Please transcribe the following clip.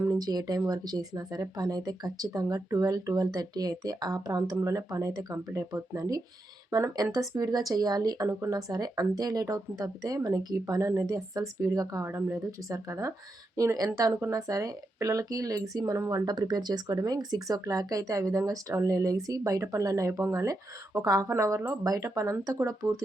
నుంచి ఏ టైం వరకు చేసినా సరే పని అయితే ఖచ్చితంగా 12, 12:30 అయితే ఆ ప్రాంతంలోనే పని అయితే కంప్లీట్ అయిపోతుందండి. మనం ఎంత స్పీడ్గా చేయాలి అనుకున్నా సరే అంతే లేట్ అవుతుంది తప్పితే మనకి పని అనేది అస్సలు స్పీడ్గా కావడం లేదు. చూసారు కదా, నేను ఎంత అనుకున్నా సరే పిల్లలకి లెగిసి మనం వంట ప్రిపేర్ చేసుకోవడమే. 6 o'clock అయితే ఆ విధంగా లెగిసి బయట పనులన్నీ అయిపోగానే ఒక హాఫ్ అన్ అవర్లో బయట పనంతా కూడా పూర్తి.